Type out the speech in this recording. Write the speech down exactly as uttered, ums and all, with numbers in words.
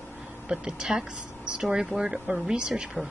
but the text, storyboard, or research